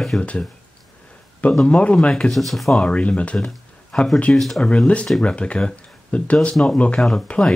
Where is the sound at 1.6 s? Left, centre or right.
Centre.